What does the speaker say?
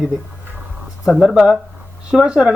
ಸಂದರ್ಭ ಶಿವಶರಣ.